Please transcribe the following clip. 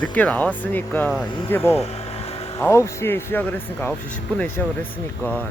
늦게 나왔으니까 이제 뭐 9시에 시작을 했으니까 9시 10분에 시작을 했으니까.